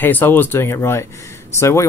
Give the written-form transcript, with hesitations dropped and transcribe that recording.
Okay, so I was doing it right. So what you